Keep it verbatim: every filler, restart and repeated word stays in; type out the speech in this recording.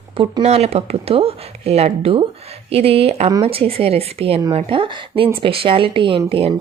పుట్నాల పప్పుతో లడ్డు. ఇది అమ్మ చేసే రెసిపీ అన్నమాట. దీని స్పెషాలిటీ ఏంటి అంటే.